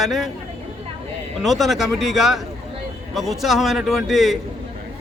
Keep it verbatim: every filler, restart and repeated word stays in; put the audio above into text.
కానీ నూతన కమిటీగా ఒక ఉత్సాహమైనటువంటి.